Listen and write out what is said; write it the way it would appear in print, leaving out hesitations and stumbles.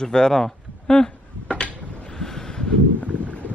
Wetter.